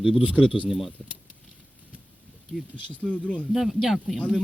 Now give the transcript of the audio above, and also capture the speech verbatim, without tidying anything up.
І буду скрито знімати. Їдьте, щасливої дороги. Да, дякуємо. Але.